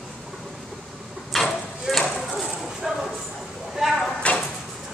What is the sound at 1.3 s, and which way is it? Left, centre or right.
Clip-clop, centre.